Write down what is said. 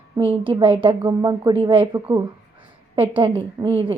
మీ ఇంటి బయట గుమ్మం కుడి వైపుకు పెట్టండి. మీ.